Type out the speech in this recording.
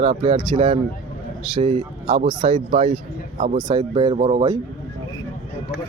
Player ছিলেন সেই আবু সাইদ ভাই, আবু সাইদ ভাইয়ের বড় ভাই।